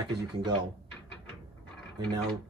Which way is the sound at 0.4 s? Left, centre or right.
Centre.